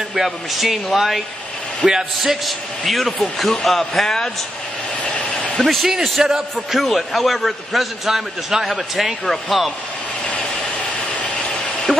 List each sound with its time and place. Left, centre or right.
0.1 s a man's voice: centre
1.9 s a man's voice: centre
2.4 s a man's voice: centre
5.0 s a sound: left
5.7 s a man's voice: centre
11.2 s vehicle: left